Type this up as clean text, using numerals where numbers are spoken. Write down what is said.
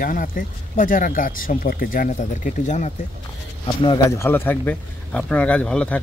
জানাতে, বা যারা গাছ সম্পর্কে জানে তাদেরকে একটু জানাতে। আপনার গাছ ভালো থাকবে, আপনার গাছ ভালো থাকলে।